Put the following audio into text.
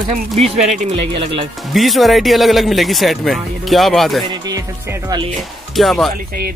20 variety मिलेगी अलग अलग। 20 वैरायटी अलग अलग मिलेगी सेट में। हाँ, क्या बात है। ये सब सेट वाली है। क्या बात।